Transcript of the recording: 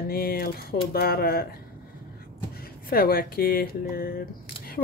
يعني الخضار، فواكه.